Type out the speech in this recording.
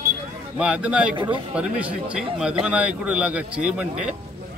మా అధినాయకుడు పర్మిషన్ ఇచ్చి మా అధినాయకుడు ఇలాగ చేయమంటే.